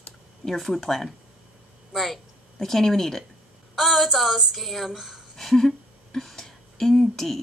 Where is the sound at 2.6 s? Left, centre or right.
Centre.